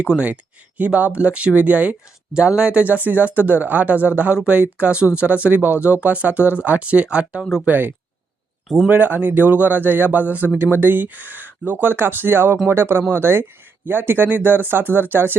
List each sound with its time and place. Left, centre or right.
0.1 s speech: right
7.6 s speech: right
8.6 s speech: centre
8.9 s speech: right